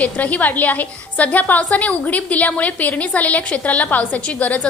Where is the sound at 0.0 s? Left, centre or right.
Left.